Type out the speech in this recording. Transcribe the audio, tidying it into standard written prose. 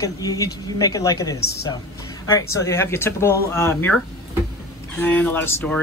You make it like it is. So, all right. So you have your typical mirror and a lot of storage.